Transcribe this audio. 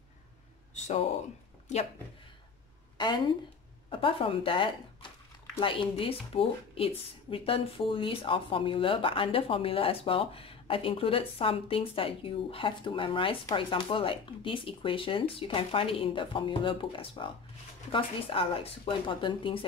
So yep. And apart from that, like in this book, it's written full list of formula, but under formula as well, I've included some things that you have to memorize. For example, like these equations, you can find it in the formula book as well, because these are like super important things that